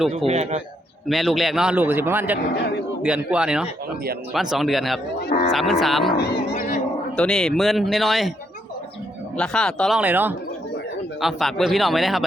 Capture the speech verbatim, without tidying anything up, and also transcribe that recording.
ลูกผู้ แม่ลูกแรกเนาะลูกก็สิประมาณจัก เดือนกว่านี่เนาะ สองเดือน ประมาณสองเดือนครับสามหมื่นสาม ตัวนี้หมื่นน้อยๆราคาต่อรองเลยเนาะ เอาฝากเบอร์พี่น้องไว้นะครับ